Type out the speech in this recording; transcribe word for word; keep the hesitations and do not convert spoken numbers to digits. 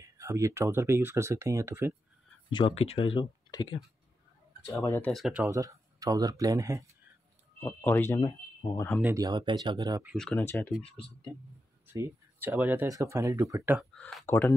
अब ये ट्राउज़र पे यूज़ कर सकते हैं या तो फिर जो आपकी चॉइस हो, ठीक है। अच्छा, अब आ जाता है इसका trouser. Trouser plane है और ओरिजिनल में, और हमने दिया हुआ पैच, अगर आप यूज़ करना चाहें तो यूज़ कर सकते हैं, सही है। अच्छा, अब आ जाता है इसका फाइनल दुपट्टा, कॉटन।